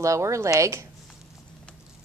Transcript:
Lower leg.